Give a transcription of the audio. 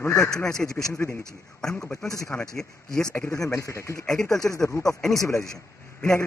उनको एक्चुअल में ऐसी एजुकेशन भी देनी चाहिए और हमको बचपन से सिखाना चाहिए कि येस, एग्रीकल्चर में बेनिफिट है, क्योंकि agriculture is the root of any civilization. बिना।